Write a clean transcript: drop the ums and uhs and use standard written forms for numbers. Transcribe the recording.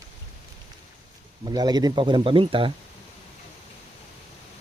Maglalagay din po ako ng paminta.